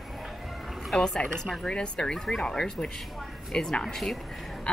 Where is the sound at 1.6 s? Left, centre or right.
Centre.